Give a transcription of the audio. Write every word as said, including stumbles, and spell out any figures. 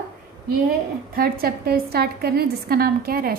ये third chapter start कर रहे हैं जिसका नाम क्या है?